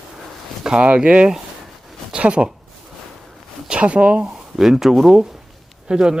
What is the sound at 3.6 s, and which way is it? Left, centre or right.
Speech, right.